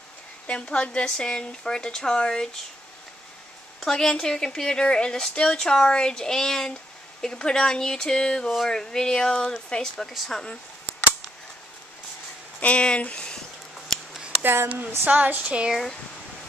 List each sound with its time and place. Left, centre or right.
0.5 s speech: left
3.8 s speech: centre
10.0 s speech: centre
12.5 s speech: left
14.4 s speech: right
15.0 s speech: right